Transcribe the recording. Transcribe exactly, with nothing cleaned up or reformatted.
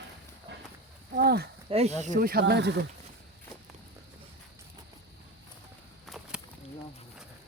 এই তুমি সাবধানে থেকো।